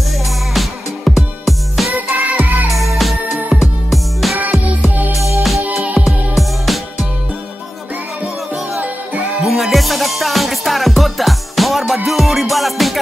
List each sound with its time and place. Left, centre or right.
0.6 s music: centre
2.0 s music: right
2.7 s music: centre
4.4 s music: right
5.1 s music: centre
5.6 s music: right
6.0 s music: centre
9.5 s music: centre